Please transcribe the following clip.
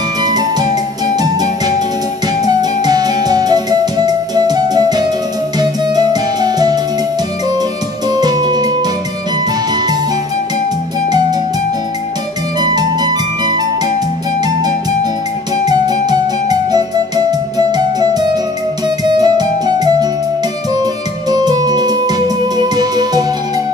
(no speech)